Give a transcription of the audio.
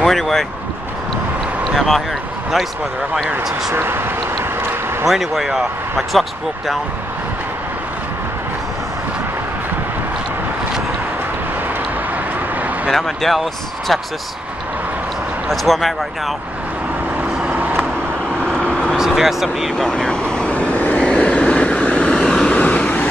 Well, anyway, yeah, I'm out here in nice weather. I'm out here in a t-shirt. Well, anyway, my truck's broke down. And I'm in Dallas, Texas. That's where I'm at right now. Let me see if they got something to eat around here.